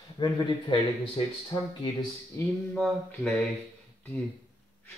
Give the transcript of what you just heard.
Wenn wir die Pfeile gesetzt haben, geht es immer gleich die